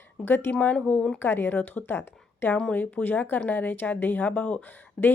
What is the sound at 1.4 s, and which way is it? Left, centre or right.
Speech, left.